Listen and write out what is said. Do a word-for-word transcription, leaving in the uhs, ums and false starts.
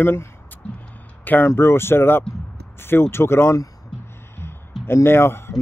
Women. Karen Brewer set it up, Phil took it on, and now I'm